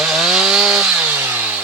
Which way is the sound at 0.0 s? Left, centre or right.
Centre.